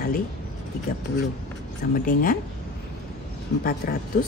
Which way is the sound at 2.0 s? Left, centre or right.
Left.